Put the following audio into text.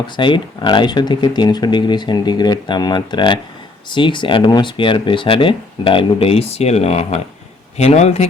Oxide 250 থেকে 300 degree centigrade তাপমাত্রায় 6 atmosphere প্রেসারে ডাইলুট HCl নেওয়া হয়। ফেনল থেকে।